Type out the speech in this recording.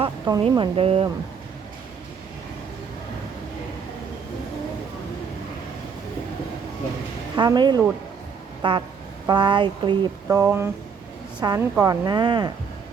ตรงนี้เหมือนเดิม ถ้าไม่หลุด ตัดปลายกลีบตรง ชั้นก่อนหน้า